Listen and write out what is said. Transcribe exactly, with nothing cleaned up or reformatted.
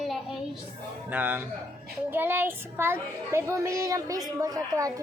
Ace. Nang Ang guys, pag may bumili ng fishball sa twenty.